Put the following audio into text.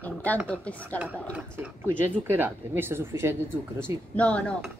Intanto pesca la perla. Sì, tu hai già zuccherato, hai messo sufficiente zucchero, sì? No, no.